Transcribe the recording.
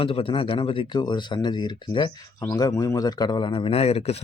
வந்து பார்த்தீங்கன்னா கணபதிக்கு ஒரு சன்னதி இருக்குங்க. ஆமாங்க, முழுமுதற் கடவுளான விநாயகருக்கு.